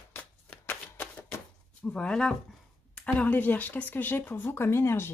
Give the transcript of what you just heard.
Voilà. Alors les vierges, qu'est-ce que j'ai pour vous comme énergie?